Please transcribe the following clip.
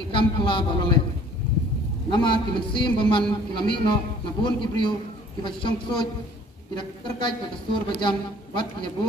Kam phylla ba u la leh. Namar ki mynsiem bymman ki la mih noh na bun ki briew kiba shong ksuid, ki da kyrkait da ka sur bajam bad ki ïa bud.